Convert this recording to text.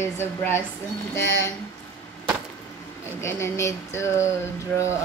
Use a brush. Then I'm gonna need to draw.